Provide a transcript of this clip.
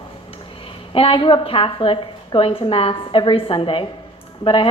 And I grew up Catholic, going to Mass every Sunday, but I